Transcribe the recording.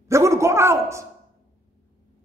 They're going to go out.